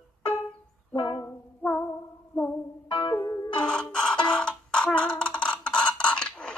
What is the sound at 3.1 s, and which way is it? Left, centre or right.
Music, left.